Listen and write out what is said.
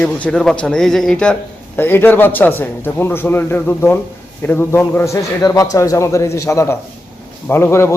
বলছি এটার বাচ্চা নেই, এই যে এটার বাচ্চা আছে, এটা 15-16 লিটার দুধ দহন, এটা দুধ দহন করা শেষ। এটার বাচ্চা হয়েছে আমাদের এই যে সাদাটা, ভালো করে।